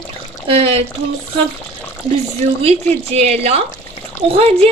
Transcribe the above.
توقف بالزويته ديالها وغادي.